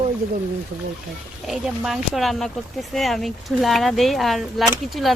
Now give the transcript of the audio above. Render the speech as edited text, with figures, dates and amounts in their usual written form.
এই যে মাংস রান্না করতেছে, আমি একটু লাড়া দেই। আর লাড়কি চুলা।